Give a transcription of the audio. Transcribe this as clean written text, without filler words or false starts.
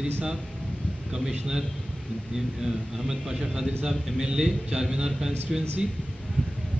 Saab, commissioner Ahmed Pasha Khadri Saab, MLA, Charminar constituency.